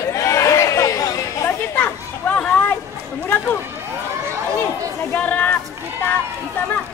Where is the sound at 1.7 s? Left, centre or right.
Left.